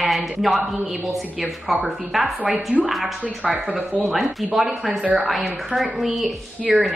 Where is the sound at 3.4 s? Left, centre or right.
Right.